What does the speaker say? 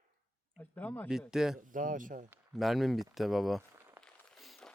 Daha mı aşağı? Bitti. Daha aşağı. Mermim bitti baba.